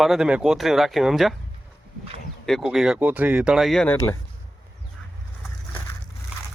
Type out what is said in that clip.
નથી, મેં કોથળી રાખી, સમજ્યા? એક કોકી કોથળી તણાઈ ગયા ને એટલે.